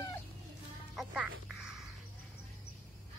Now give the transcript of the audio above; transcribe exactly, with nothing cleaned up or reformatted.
Aka.